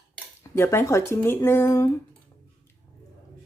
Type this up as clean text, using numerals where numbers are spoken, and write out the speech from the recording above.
เดี๋ยวแป้งขอชิมนิดนึง